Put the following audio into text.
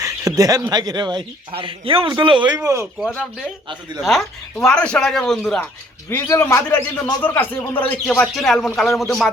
দেন না রে ভাই, এমন করলে হইব কোন আপনি? আচ্ছা, দিলাম। হ্যাঁ, 1200 টাকা বন্ধুরা। গ্রিজেল মাদিরা কিন্তু নজর কাটছে বন্ধুরা, দেখতে পাচ্ছেন অ্যালমন্ড কালারের মধ্যে।